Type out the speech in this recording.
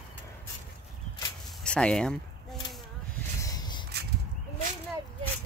Yes, I am. No, you're not.